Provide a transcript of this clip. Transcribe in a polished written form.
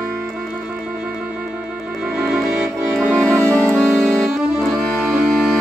(no speech)